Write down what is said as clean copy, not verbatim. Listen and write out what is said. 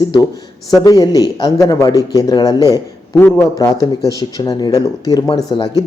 ಸಭೆಯಲ್ಲಿ ಅಂಗನವಾಡಿ ಕೇಂದ್ರಗಳಲ್ಲೇ ಪೂರ್ವ ಪ್ರಾಥಮಿಕ ಶಿಕ್ಷಣ ನೀಡಲು ತೀರ್ಮಾನಿಸಲಾಗಿದ್ದು.